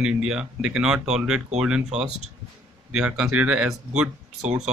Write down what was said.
India. They cannot tolerate cold and frost. They are considered as good source.